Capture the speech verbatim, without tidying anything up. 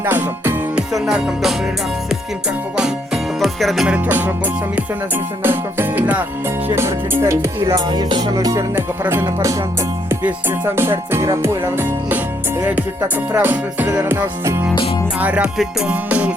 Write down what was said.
Misjonarkom, misjonarkom, dobry rap wszystkim tak poważnie. To Polskie Radio Merytorko, bo są misjonarz misjonarką wszystkim dla święto rodzin serc ila Jezusa Miłosiernego, parafianom, parafiankom. Wiesz, że całym sercem i rapuję dla was wszystkich. Jedzie taka prawa z solidarności. Na rapy to.